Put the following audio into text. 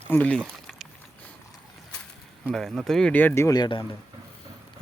ഉണ്ടല്ലേ? ഉണ്ടോ? ഇന്നത്തെ വീഡിയോ അടിപൊളിയായിട്ടാ.